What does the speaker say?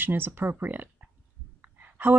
Is appropriate.